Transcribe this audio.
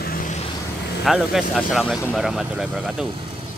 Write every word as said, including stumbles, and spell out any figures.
Halo guys, assalamualaikum warahmatullahi wabarakatuh.